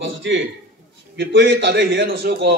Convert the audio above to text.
Bazüti, mipui tade hie no süko.